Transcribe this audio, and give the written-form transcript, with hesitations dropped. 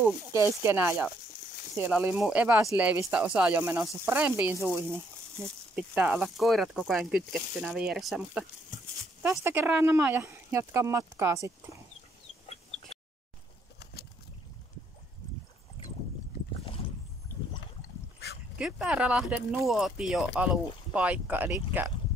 Keskenään ja siellä oli mun eväsleivistä osa jo menossa parempiin suihin. Niin nyt pitää olla koirat koko ajan kytkettynä vieressä, mutta tästä kerään nämä ja jatkan matkaa sitten. Kypärälahden nuotioalupaikka, eli